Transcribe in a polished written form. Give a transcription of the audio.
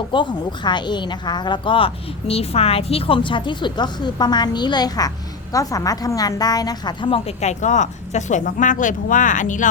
โก้ของลูกค้าเองนะคะ แล้วก็มีไฟล์ที่คมชัดที่สุดก็คือประมาณนี้เลยค่ะ ก็สามารถทำงานได้นะคะ ถ้ามองไกลๆก็จะสวยมากๆเลย เพราะว่าอันนี้เรา